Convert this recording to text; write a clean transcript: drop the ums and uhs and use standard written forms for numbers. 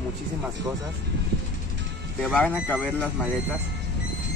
Muchísimas cosas. Te van a caber las maletas.